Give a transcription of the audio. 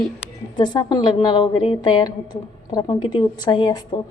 जसं आपण लग्नाला वगैरे तयार होतो तर आपण किती उत्साही असतो.